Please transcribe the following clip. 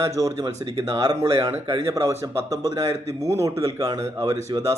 George മത്സരിക്കുന്ന ആറന്മുളയാണ്. കഴിഞ്ഞ പ്രാവശ്യം 19,003 വോട്ടുകൾക്കാണ് അവർ ശിവദാസ്.